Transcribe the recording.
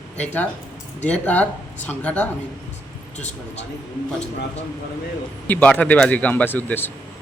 এটা ডেট আর সংখ্যাটা আমি চুজ করেছি, পছন্দ করেছি। কি বার্তা দেবে আজকে গ্রামবাসীর উদ্দেশ্যে?